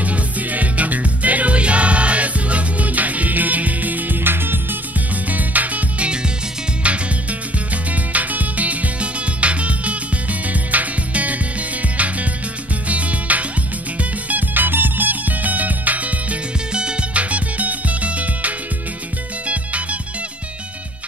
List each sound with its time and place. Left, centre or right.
0.0 s music: right
5.3 s music: right
7.7 s music: right
12.8 s music: right
14.3 s music: right